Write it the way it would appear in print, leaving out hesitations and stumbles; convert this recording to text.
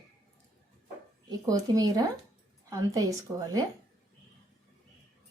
ఈ కొత్తిమీర అంతా వేసుకోవాలి.